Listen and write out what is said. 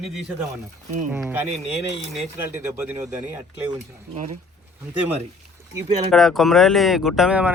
అన్ని తీసేద్దామన్నా, కానీ నేనే ఈ నేచురాలిటీ దెబ్బతినొద్దని అట్లే ఉంచాను. మరి అంతే మరి. ఇక్కడ కొమరవెల్లి గుట్ట మీద.